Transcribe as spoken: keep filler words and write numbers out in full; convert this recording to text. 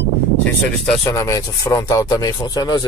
Sensor de estacionamento frontal também funcionou.